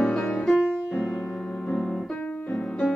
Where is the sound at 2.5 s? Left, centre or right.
Left.